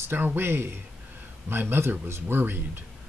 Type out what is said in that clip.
Our way. My mother was worried.